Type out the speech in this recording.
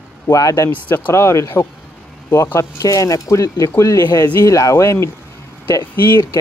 وعدم استقرار الحكم. وقد كان لكل هذه العوامل تأثير.